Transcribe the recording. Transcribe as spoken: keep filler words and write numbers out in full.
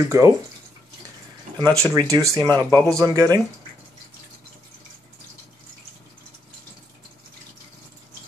Go. And that should reduce the amount of bubbles I'm getting.